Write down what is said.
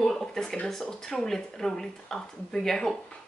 Och det ska bli så otroligt roligt att bygga ihop.